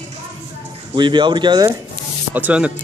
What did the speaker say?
Will you be able to go there? I'll turn the